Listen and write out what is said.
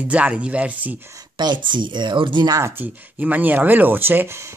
Realizzare diversi pezzi ordinati in maniera veloce.